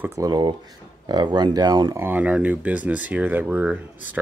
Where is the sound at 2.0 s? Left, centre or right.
Right.